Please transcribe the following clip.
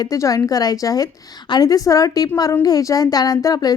ते जॉईन करायचे आहेत आणि ते सरळ टीप मारून घ्यायचे आहे. त्यानंतर आपल्याला.